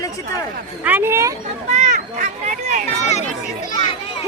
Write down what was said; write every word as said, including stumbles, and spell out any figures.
आणि हे.